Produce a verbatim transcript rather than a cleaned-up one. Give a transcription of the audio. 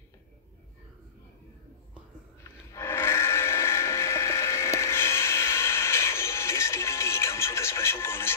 This D V D comes with a special bonus.